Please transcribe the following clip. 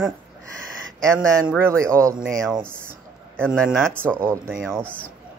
And then really old nails. And then not so old nails.